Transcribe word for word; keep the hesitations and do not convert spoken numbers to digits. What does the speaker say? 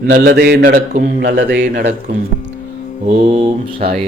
நல்லதே நடக்கும், நல்லதே நடக்கும். ஓம் சாய்.